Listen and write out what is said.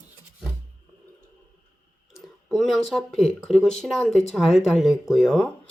무명사피 그리고 신한데 잘 달려 있고요.